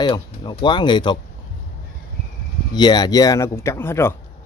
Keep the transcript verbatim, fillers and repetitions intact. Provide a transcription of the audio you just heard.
Thấy không? Nó quá nghệ thuật. Và da nó cũng trắng hết rồi.